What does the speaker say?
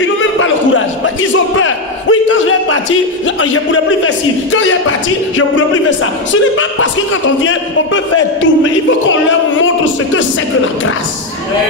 Ils n'ont même pas le courage. Ils ont peur. Oui, quand je vais partir, je ne pourrai plus faire ci. Quand je vais partir, je ne pourrai plus faire ça. Ce n'est pas parce que quand on vient, on peut faire tout. Mais il faut qu'on leur montre ce que c'est que la grâce.